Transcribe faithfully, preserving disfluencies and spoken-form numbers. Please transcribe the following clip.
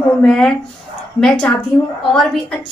हूँ मैं मैं चाहती हूँ और भी अच्छी।